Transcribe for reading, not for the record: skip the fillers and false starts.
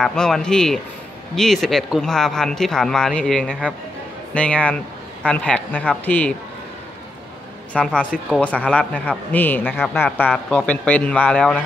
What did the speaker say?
เมื่อวันที่ 21 กุมภาพันธ์ที่ผ่านมานี่เองนะครับ ในงาน Unpack นะครับที่ ซานฟรานซิสโกสหรัฐนะครับ นี่นะครับ หน้าตาตัวเป็นๆมาแล้วนะ